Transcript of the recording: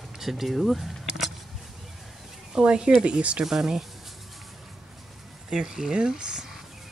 to do. Oh, I hear the Easter Bunny. There he is.